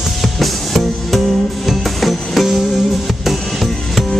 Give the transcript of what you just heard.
(no speech)